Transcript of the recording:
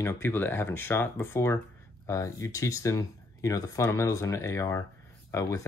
People that haven't shot before, you teach them, the fundamentals of an AR with.